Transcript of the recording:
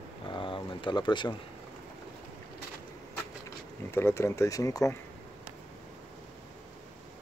A aumentar la presión. Aumentar a 35.